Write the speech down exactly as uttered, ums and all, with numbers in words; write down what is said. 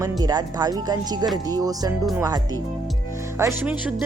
मंदिरात भाविकांची गर्दी ओसंडून वाहते. अश्विन शुद्ध.